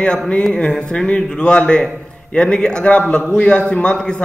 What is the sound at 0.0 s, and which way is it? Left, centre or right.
Speech, centre.